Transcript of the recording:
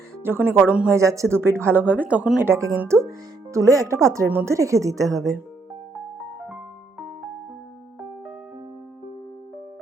যখনই গরম হয়ে যাচ্ছে দুপিঠ ভালোভাবে, তখন এটাকে কিন্তু তুলে একটা পাত্রের মধ্যে রেখে দিতে হবে।